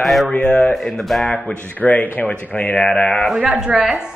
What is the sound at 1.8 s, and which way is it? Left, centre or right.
Speech, left.